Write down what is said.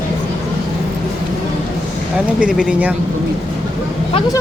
Ano yung binibili niya? Pag gusto.